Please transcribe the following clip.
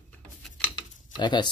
Like I